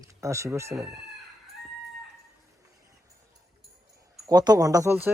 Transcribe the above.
80% হবে। কত ঘন্টা চলছে?